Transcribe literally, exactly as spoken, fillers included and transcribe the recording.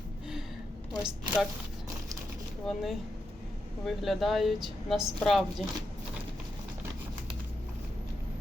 Ось так вони виглядають насправді.